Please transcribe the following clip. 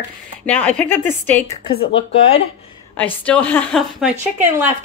Now, I picked up the steak because it looked good. I still have my chicken left.